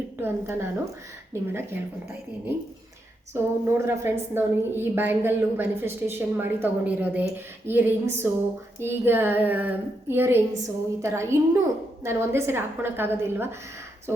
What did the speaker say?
ಇಟ್ಟು ಅಂತ ನಾನು ನಿಮ್ಮನ್ನು ಕೇಳ್ಕೊತಾ ಇದ್ದೀನಿ. ಸೊ ನೋಡಿದ್ರ ಫ್ರೆಂಡ್ಸ್, ನಾನು ಈ ಬ್ಯಾಂಗಲ್ಲು ಮ್ಯಾನಿಫೆಸ್ಟೇಷನ್ ಮಾಡಿ ತೊಗೊಂಡಿರೋದೆ, ಈ ರಿಂಗ್ಸು, ಈಗ ಇಯರಿಂಗ್ಸು, ಈ ಥರ ಇನ್ನೂ ನಾನು ಒಂದೇ ಸರಿ ಹಾಕ್ಕೊಳಕ್ಕಾಗೋದಿಲ್ವ. ಸೊ.